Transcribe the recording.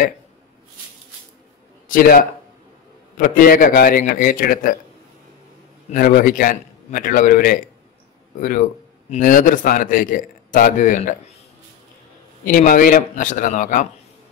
ചില പ്രത്യേക കാര്യങ്ങൾ ഏറ്റെടുത്ത് നിർവഹിക്കാൻ മറ്റുള്ളവരെ ഒരു നേതൃസ്ഥാനത്തേക്ക് സാധ്യതയുണ്ട്. ഇനി മകയിരം നക്ഷത്രം നോക്കാം.